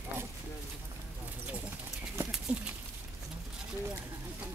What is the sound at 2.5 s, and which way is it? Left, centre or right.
Speech, centre.